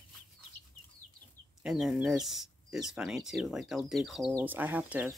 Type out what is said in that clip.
And then this is funny too, like they'll dig holes. I have to